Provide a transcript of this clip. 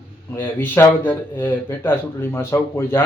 વિસાવદર પેટા ચૂંટણીમાં સૌ કોઈ જાણે.